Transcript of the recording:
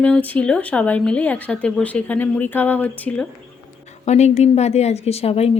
ছিল, সবাই মিলে একসাথে বসে এখানে মুড়ি খাওয়া হচ্ছিল। অনেক দিন বাদে আজকে সবাই।